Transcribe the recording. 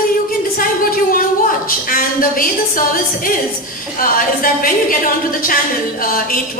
You can decide what you want to watch. And the way the service is that when you get onto the channel, 8.